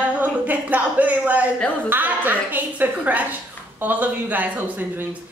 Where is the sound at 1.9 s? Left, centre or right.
Right.